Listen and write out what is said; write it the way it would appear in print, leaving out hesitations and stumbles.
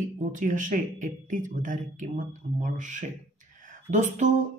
ઊંચી હશે એટલી જ વધારે કિંમત મળશે. દોસ્તો.